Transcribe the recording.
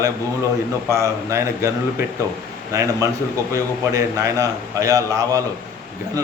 అలాగే భూమిలో ఎన్నో నాయన గనులు పెట్టావు నాయన, మనుషులకు ఉపయోగపడే నాయన అయా లాభాలు గనులు.